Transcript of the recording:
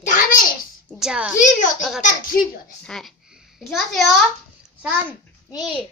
ダメです。じゃあ 10秒と言ったら10秒です。はい。いきますよ。3、2、